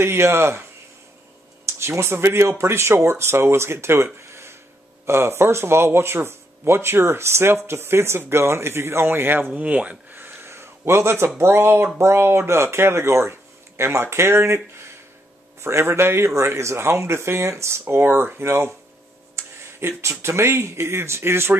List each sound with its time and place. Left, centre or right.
0.0 s speech: right
1.7 s speech: right
9.6 s speech: right
10.1 s a sound: right
11.3 s speech: right
15.6 s speech: right
17.8 s speech: right